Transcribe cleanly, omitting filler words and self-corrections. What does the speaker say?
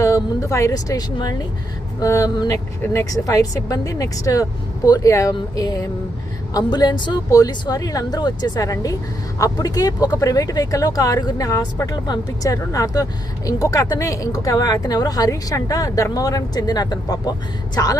ముందు fire station వాళ్ళని, next fire సిబ్బంది, next ambulance, police వారు వీళ్ళందరూ వచ్చేసారండి. అప్పటికే ఒక ప్రైవేట్ వెహికల్లో ఒక ఆరుగురిని హాస్పిటల్ పంపించారు. నాతో ఇంకొక అతను ఎవరో హరీష్ అంట, ధర్మవరానికి చెందిన అతను పాపం చాలా.